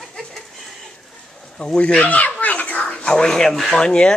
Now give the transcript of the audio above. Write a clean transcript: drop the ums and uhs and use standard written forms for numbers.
Are we having fun yet?